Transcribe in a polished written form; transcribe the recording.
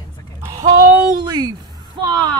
Holy fuck!